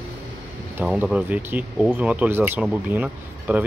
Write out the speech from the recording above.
Então dá para ver que houve uma atualização na bobina para